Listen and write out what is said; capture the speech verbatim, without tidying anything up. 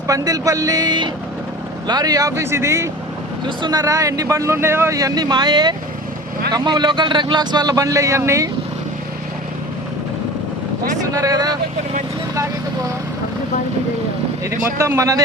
Pandillapalli lorry office ఇది. చూస్తున్నారా ఎన్ని బండ్లు ఉన్నాయో? ఇవన్నీ మాయే. ఖమ్మం local truck blogs వాళ్ళ బండ్లే ఇవన్నీ. చూస్తున్నారు కదా, ఇది మొత్తం మనదే.